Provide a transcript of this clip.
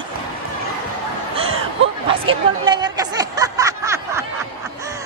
Basketball player kasi.